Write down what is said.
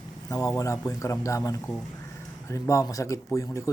Nawawala po yung karamdaman ko. Halimbawa, masakit po yung likod.